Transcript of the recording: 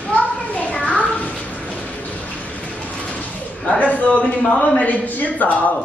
我看得到。那个是我给你妈妈买的鸡罩。